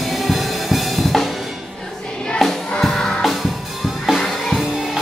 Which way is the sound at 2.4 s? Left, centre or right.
Centre.